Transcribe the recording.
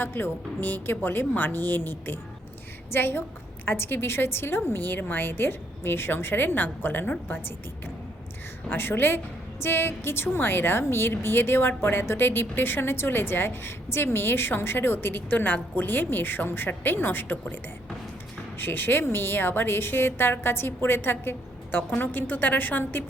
থাকলেও মেয়েকে বলে মানিয়ে নিতে। যাই হোক, আজকে বিষয় ছিল মেয়ের মায়েদের মেয়ের সংসারে নাক গলানোর বাজে দিক। আসলে যে কিছু মায়েরা মেয়ের বিয়ে দেওয়ার পর এতটাই ডিপ্রেশনে চলে যায় যে মেয়ের সংসারে অতিরিক্ত নাক গলিয়ে মেয়ের সংসারটাই নষ্ট করে দেয়। শেষে মেয়ে আবার এসে তার কাছেই পড়ে থাকে, তখনও কিন্তু তারা শান্তি।